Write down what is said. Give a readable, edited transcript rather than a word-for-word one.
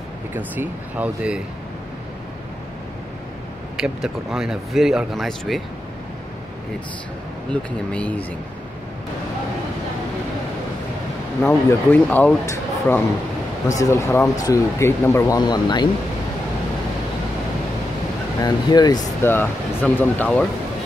You can see how they kept the Quran in a very organized way. It's looking amazing. Now we are going out from Masjid al-Haram through gate number 119. And here is the Zamzam Tower.